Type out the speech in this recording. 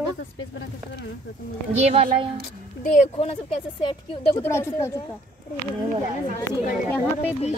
Space बना के करो ना तो ये वाला यहाँ देखो ना सब कैसे सेट क्यों, देखो तो कैसे। यहाँ पे।